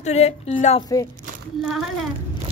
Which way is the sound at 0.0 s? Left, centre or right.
Left.